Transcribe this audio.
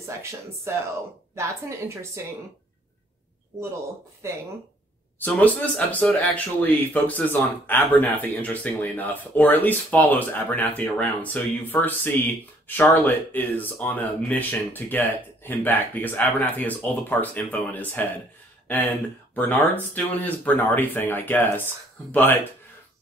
Section. So that's an interesting little thing. So most of this episode actually focuses on Abernathy, interestingly enough, or at least follows Abernathy around. So you first see Charlotte is on a mission to get him back because Abernathy has all the park's info in his head. And Bernard's doing his Bernardy thing, I guess, but